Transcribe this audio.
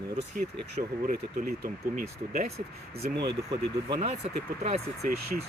Розхід, якщо говорити, то літом по місту 10, зимою доходить до 12, по трасі це 6.